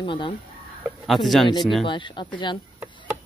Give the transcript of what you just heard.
Koymadan. Böyle Atacaksın içine. Bir baş atacaksın.